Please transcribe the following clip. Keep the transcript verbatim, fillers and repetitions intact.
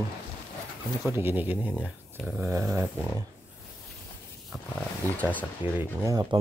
Ini kok digini-giniin ya, seret ini. Apa dicas kirinya apa?